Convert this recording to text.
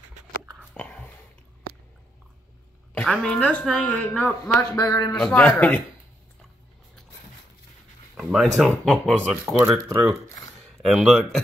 I mean, this thing ain't no much bigger than the slider. Mine's almost a quarter through. And look.